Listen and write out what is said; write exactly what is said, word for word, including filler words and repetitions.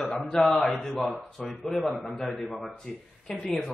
남자 아이들과 저희 또래반 남자아이들과 같이 캠핑에서.